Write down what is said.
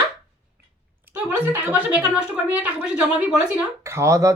তুই বলেছিস টাকা পয়সা বেকার নষ্ট করবি না, টাকা পয়সা জমাবি, বলেছি না? খাওয়া দাওয়া।